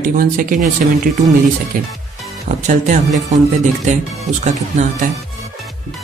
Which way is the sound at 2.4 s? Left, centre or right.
Right.